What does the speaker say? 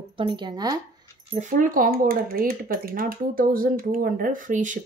Book பண்ணிக்கோங்க. இந்த full காம்போட rate பார்த்தீங்கன்னா 2200 ஃப்ரீ ஷிப்.